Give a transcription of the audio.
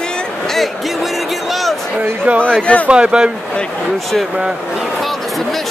Hey, get with it and get lost. There you go. Hey, good fight, baby. Thank you. Good shit, man. You called the submission.